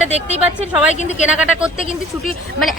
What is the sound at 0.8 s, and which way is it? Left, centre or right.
Speech, centre.